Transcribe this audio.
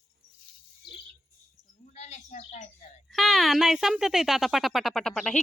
हा, नाही संपत येतं आता पटा पटा पटा पटा. ही.